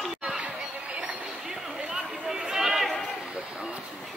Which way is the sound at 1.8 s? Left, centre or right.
Centre.